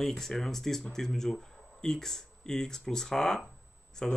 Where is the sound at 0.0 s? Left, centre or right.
Centre.